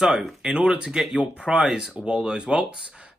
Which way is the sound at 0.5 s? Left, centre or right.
Right.